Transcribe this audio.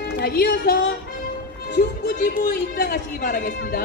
자, 이어서 중구지부 입장하시기 바라겠습니다.